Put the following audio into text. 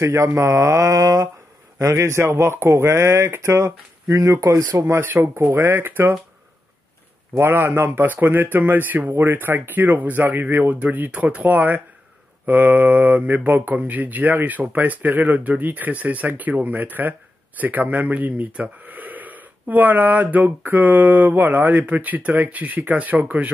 Yamaha, un réservoir correct, une consommation correcte. Voilà, non, parce qu'honnêtement, si vous roulez tranquille, vous arrivez au 2 litres 3, hein. Mais bon, comme j'ai dit hier, il ne faut pas espérer le 2 litres et 500 km, hein. C'est quand même limite. Voilà, donc voilà les petites rectifications que je